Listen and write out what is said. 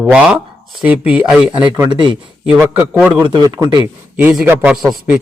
వా సిపిఐ అనేటువంటిది. ఈ ఒక్క కోడ్ గుర్తుపెట్టుకుంటే ఈజీగా parts of speech.